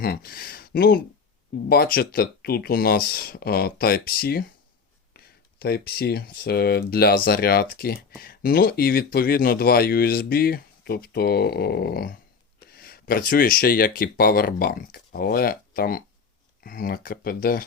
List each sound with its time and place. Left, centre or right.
0.0 s speech: left